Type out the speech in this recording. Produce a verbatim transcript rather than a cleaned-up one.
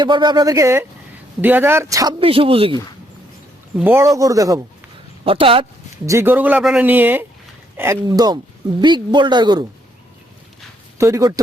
পর্বে আপনাদেরকে দুই হাজার ছাব্বিশ উপযোগী বড় গরু দেখাবো, অর্থাৎ যে গরুগুলো আপনারা নিয়ে একদম বিগ বোল্ডার গরু তৈরি করতে।